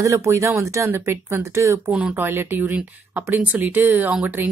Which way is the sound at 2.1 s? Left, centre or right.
Right.